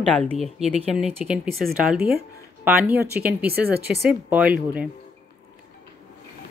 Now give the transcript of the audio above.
डाल दिए। ये देखिए हमने चिकन पीसेस डाल दिए। पानी और चिकन पीसेस अच्छे से बॉईल हो रहे हैं।